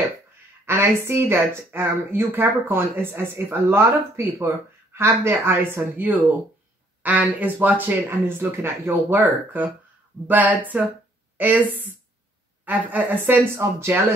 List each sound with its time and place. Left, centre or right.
0.7 s speech: right